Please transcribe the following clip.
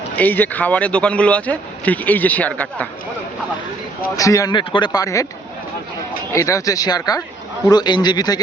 এই যে খাবারের দোকানগুলো আছে, ঠিক এই যে শেয়ার কারটা 300 করে পার হেড। এটা হচ্ছে শেয়ার কার, পুরো এনজেপি থেকে।